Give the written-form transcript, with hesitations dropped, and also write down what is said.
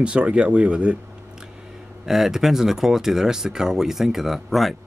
Sort of get away with it. It depends on the quality of the rest of the car, what you think of that. Right.